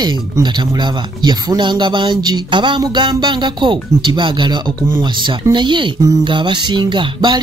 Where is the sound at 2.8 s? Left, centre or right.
Right.